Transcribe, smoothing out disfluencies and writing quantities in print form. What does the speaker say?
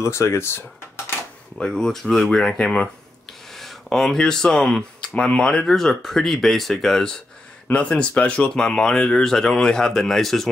Looks like it's like, it looks really weird on camera. Here's some, my monitors are pretty basic, guys. Nothing special with my monitors. I don't really have the nicest